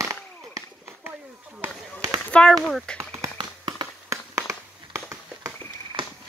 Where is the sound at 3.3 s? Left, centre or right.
Right.